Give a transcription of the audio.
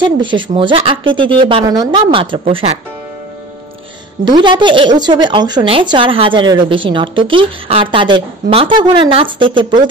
বিশেষ মোজা আকৃতি দিয়ে বানানো নামমাত্র পোশাক। দুই রাতে এই উৎসবে অংশ নেয় 4000-এরও বেশি নর্তকী, আর তাদের মাথা ঘোরা নাচ দেখতে।